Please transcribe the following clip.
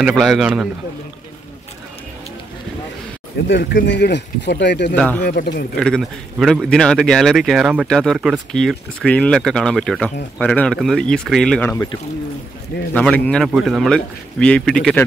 Flag കാണുന്നുണ്ടോ? എടുക്കുന്നത്? ഇവിടെ ഇതിനകത്ത് ഗാലറി കയറാൻ പറ്റാത്തവർക്ക് ഇവിടെ സ്ക്രീനിലൊക്കെ കാണാൻ പറ്റും കേട്ടോ. പരേഡ് നടക്കുന്നത് ഈ സ്ക്രീനിൽ കാണാൻ പറ്റും. നമ്മളിങ്ങനെ പോയിട്ട് നമ്മൾ VIP ticket.